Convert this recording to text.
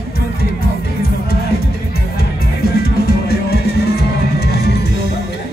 คนที่เขาที่สบาย